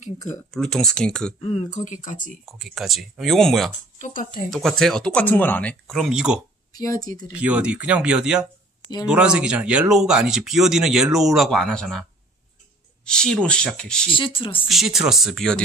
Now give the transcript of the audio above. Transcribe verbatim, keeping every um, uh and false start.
Skink. Blue tongue skink. 음, 거기까지. 거기까지. 그럼 요건 뭐야? 똑같아. 똑같아? 어, 똑같은 건 안 해? 그럼 이거. Bearded dragon. Beardie. 그냥 beardie야? Yellow. 노란색이잖아. Yellow가 아니지. Beardie는 yellow라고 안 하잖아. C로 시작해. C. Citrus. Citrus beardie.